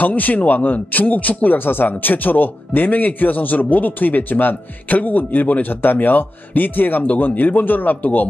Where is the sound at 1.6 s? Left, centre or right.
Left.